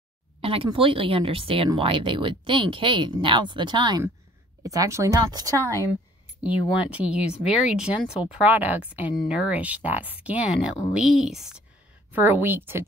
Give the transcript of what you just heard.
And I completely understand why they would think, hey, now's the time. It's actually not the time. You want to use very gentle products and nourish that skin at least for a week to